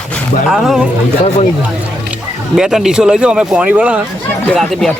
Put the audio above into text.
આ હું બે ત્રણ ડીશો લઈ જાઓ, અમે પાણી વળે તે રાતે બે.